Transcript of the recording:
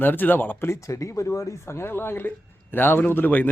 നേരത്തെ ഇതാ വളപ്പിൽ ചെടി പരിപാടി അങ്ങനെയുള്ള രാവിലെ മുതൽ വൈകുന്നേരം.